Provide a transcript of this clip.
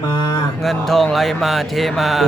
มา เงินทองไหลมาเทมา